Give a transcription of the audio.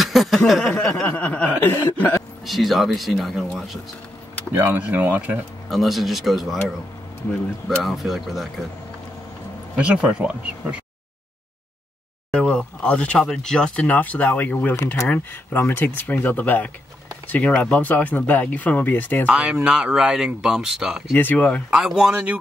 She's obviously not going to watch this. You're honestly going to watch it? Unless it just goes viral. Maybe. But I don't feel like we're that good. It's the first one. It's the first. I will. I'll just chop it just enough so that way your wheel can turn, but I'm going to take the springs out the back. So you can ride bump stocks in the back. You finally will be a stance. I'm not riding bump stocks. Yes, you are. I want a new